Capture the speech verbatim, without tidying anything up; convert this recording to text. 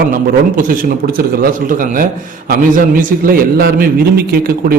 Number one பொசிஷனை பிடிச்சிருக்கிறதா சொல்லிருக்காங்க. Amazon மியூசிக்கில் எல்லாருமே விரும்பி கேட்கக்கூடிய.